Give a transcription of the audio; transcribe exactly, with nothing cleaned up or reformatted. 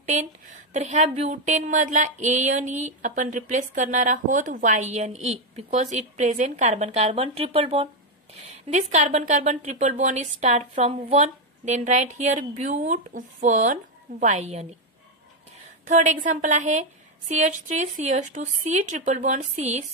Butane तर ह्या butane मधला A N E आपण replace करणार आहोत Y N E because it present carbon carbon triple bond. This carbon carbon triple bond is start from one, then write here but one Y N E. Third example आहे C H three C H two C triple bond C.